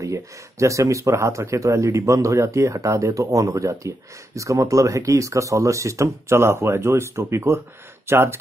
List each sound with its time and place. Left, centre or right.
0.0 s speech: right